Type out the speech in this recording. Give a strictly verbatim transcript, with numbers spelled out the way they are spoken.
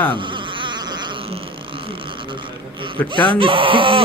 The tongue is thickly.